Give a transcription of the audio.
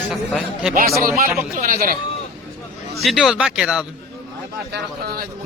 शकताय ठेप्याला बघा चांगलं. किती दिवस बाकी आहेत अजून?